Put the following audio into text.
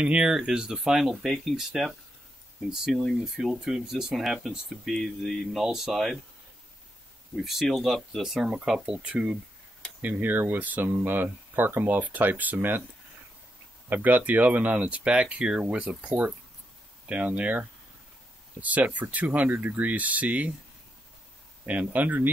Here is the final baking step in sealing the fuel tubes. This one happens to be the null side. We've sealed up the thermocouple tube in here with some Parkhomov type cement. I've got the oven on its back here with a port down there. It's set for 200 degrees C, and underneath